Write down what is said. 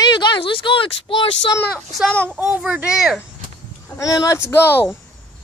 Hey, you guys, let's go explore some of over there. And then let's go.